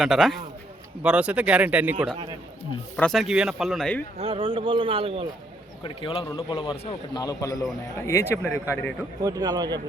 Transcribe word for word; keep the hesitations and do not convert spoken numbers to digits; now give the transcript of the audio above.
అంటారా? భరోసా అయితే గ్యారంటీ అన్నీ కూడా. ప్రస్తుతానికి ఇవేనా పళ్ళు ఉన్నాయి ఇవి? రెండు బోళ్ళు, నాలుగు బోళ్ళు. ఒకటి కేవలం రెండు పళ్ళ వరుస, ఒకటి నాలుగు పళ్ళలో ఉన్నాయట. ఏం చెప్పినారు ఈ కాడి రేటు? కోటి నలభై చెప్పిన.